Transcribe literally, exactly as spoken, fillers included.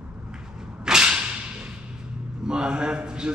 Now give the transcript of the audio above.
Might have to just.